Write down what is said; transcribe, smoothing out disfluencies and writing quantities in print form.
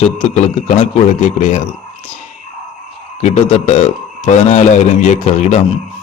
சொத்துக்களுக்கு கணக்கு வழக்கே கிடையாது. கிட்டத்தட்ட 14,000 ஏக்கர் இடம்.